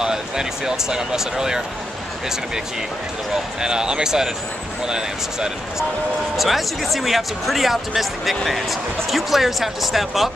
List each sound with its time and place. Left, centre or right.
0.0 s speech: centre
3.6 s speech: centre
6.3 s speech: centre